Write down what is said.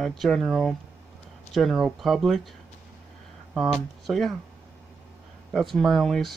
general public. So yeah, that's my only.